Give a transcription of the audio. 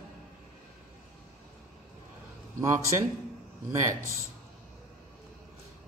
Marks in maths.